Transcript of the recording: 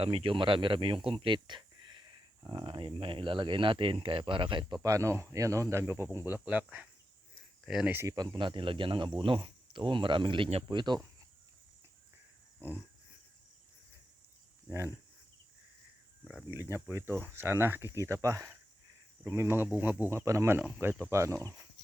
Medyo marami-rami yung complete. May ilalagay natin kaya para kahit papano. Ayan oh, dami pa pong bulaklak. Kaya naisipan po natin lagyan ng abono. Ito, maraming linya po ito. Oh. Yan. Maraming linya po ito. Sana kikita pa. Pero may mga bunga-bunga pa naman oh, kahit papano.